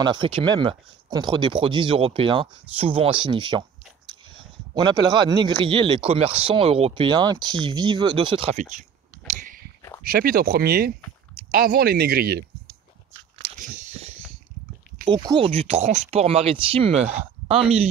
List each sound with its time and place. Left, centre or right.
0.0 s speech: centre
4.8 s speech: centre
9.3 s a sound: right
10.0 s speech: right
13.4 s biting: right
15.0 s speech: centre